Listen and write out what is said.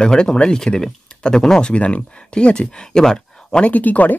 ঘরে তোমরা লিখে দেবে, তাতে কোনো অসুবিধা নেই, ঠিক আছে। এবার অনেকে কি করে?